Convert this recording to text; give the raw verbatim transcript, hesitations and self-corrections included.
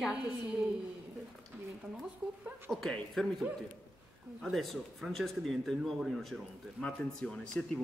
Su... Diventa un nuovo scoop. Ok, fermi tutti. Adesso Francesca diventa il nuovo rinoceronte, ma attenzione, si attiva.